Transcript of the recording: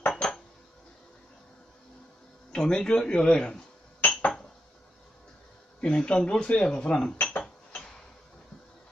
Tomillo y orégano. Pimentón dulce y azafrán.